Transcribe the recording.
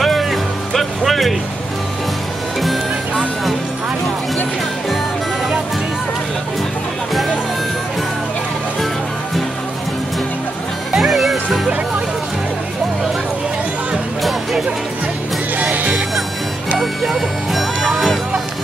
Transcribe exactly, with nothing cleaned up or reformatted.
Save the Queen!